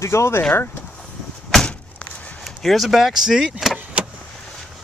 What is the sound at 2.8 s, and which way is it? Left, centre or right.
Speech, centre.